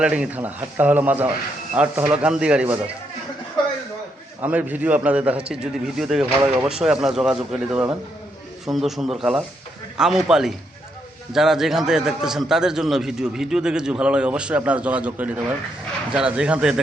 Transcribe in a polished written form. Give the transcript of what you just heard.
বালিয়াডাঙ্গি থানা। হাটটা হলো মাঝা, হাটটা হলো গান্ধীগাড়ি বাজার। আমের ভিডিও আপনাদের দেখাচ্ছি, যদি ভিডিও দেখে ভালো লাগে অবশ্যই আপনারা যোগাযোগ করে নিতে পারবেন। সুন্দর সুন্দর কালার আমুপালি। যারা যেখান থেকে দেখতেছেন তাদের জন্য ভিডিও দেখে যদি ভালো লাগে অবশ্যই আপনারা যোগাযোগ করে নিতে পারেন। যারা যেখান থেকে।